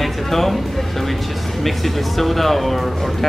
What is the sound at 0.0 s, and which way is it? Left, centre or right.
Music, centre.